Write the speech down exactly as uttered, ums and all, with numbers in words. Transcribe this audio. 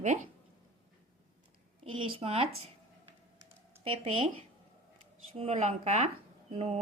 ইলিশ মাছ, পেঁপে, শুকনো লঙ্কা, নুন।